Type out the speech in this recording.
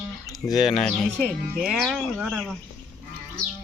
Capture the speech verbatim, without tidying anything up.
যে নাই। এসে গে।